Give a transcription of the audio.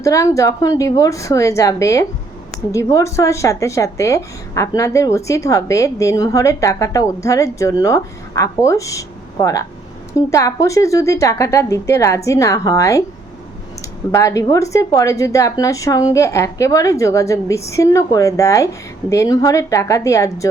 সুতরাং যখন ডিভোর্স হয়ে যাবে, ডিভোর্স হওয়ার সাথে সাথে আপনাদের উচিত হবে দেনমোহরের টাকাটা উদ্ধারের জন্য আপোষ করা। কিন্তু আপোষে যদি টাকাটা দিতে রাজি না হয় বা ডিভোর্সের পরে যদি আপনার সঙ্গে একেবারে যোগাযোগ বিচ্ছিন্ন করে দেয় দেনমোহরের টাকা দেওয়ার জন্য।